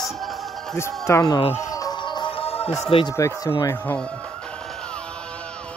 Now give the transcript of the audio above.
This tunnel, this leads back to my home.